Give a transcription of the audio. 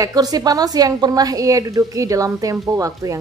Kursi panas yang pernah ia duduki dalam tempo waktu yang